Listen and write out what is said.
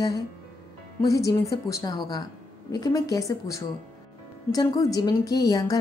है। मुझे जिमिन से पूछना होगा, लेकिन मैं कैसे पूछूं? जंगकुक जिमिन की यंगर।